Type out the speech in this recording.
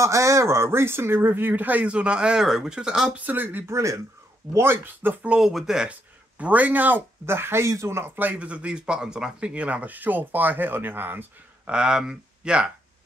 Aero, recently reviewed Hazelnut Aero, which was absolutely brilliant. Wipes the floor with this. Bring out the hazelnut flavours of these buttons, and I think you're going to have a surefire hit on your hands. Yeah.